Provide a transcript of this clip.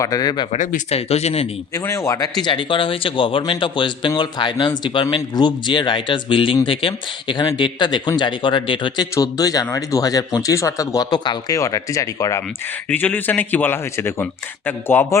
অর্ডারের ব্যাপারে বিস্তারিত জেনে নিই। দেখুন, এই অর্ডারটি জারি করা হয়েছে Government of West Bengal Finance Department, Group J, Writers Building থেকে। এখানে ডেটটা দেখুন, জারি করার ডেট হচ্ছে 14ই জানুয়ারি 2025, অর্থাৎ গতকালকে এই অর্ডারটি জারি করা। রিজলিউশনে কি বলা হয়েছে দেখুন, the